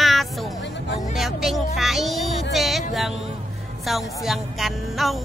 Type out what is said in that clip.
Sủng ống đeo ꞌtếng khai ché hương, song sương căn ꞌnọng.